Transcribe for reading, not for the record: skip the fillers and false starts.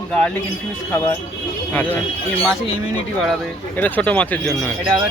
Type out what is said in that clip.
Garlic infuse খাবার। আচ্ছা। এই মাছের ইমিউনিটি বাড়াবে। এটা ছোট মাছের জন্য। এটা আবার।